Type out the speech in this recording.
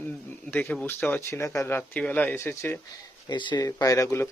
দেখে বুঝতে পারছি না, কারণ রাত্রিবেলা এসেছে, এসে পায়রাগুলোকে।